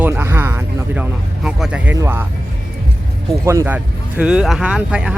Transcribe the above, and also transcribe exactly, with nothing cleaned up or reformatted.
นอาหารเนาะพี่น้องเนาะเราก็จะเห็นว่า ผู้คนก็ถืออาหารไผอาหาร